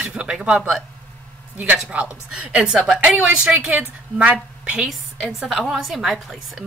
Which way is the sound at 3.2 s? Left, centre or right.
Right.